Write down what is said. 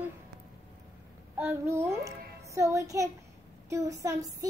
A room so we can do some.